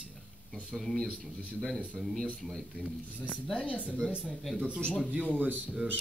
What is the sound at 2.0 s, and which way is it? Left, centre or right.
Speech, centre.